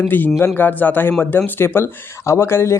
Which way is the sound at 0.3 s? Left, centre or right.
Left.